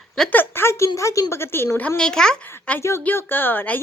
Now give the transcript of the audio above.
แล้วถ้ากินปกติหนูทำไงคะอ่ะโยกโยกก่อนอ่ะ